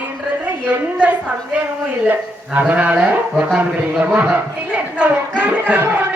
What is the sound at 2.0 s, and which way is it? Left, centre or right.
Speech, right.